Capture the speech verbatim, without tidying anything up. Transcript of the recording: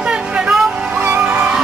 Que no.